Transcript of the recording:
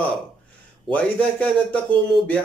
وإذا كانت تقوم.